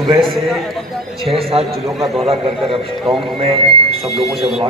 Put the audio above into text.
सुबह से 6-7 जिलों का दौरा कर कर अब टोंक में सब लोगों से।